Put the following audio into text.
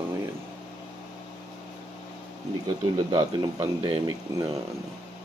Ngayon. Hindi katulad dati ng pandemic na ano.